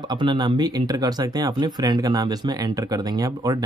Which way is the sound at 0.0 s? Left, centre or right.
Centre.